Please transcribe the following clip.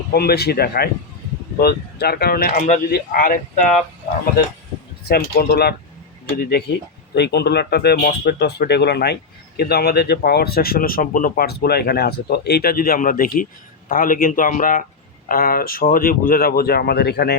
কম বেশি দেখায়। তো যার কারণে আমরা যদি আর একটা আমাদের সেম কন্ট্রোলার যদি দেখি, তো এই কন্ট্রোলারটাতে মসফেট টসফেট এগুলো নাই, কিন্তু আমাদের যে পাওয়ার সেকশনের সম্পূর্ণ পার্টসগুলো এখানে আছে। তো এইটা যদি আমরা দেখি তাহলে কিন্তু আমরা সহজেই বুঝে যাব যে আমাদের এখানে।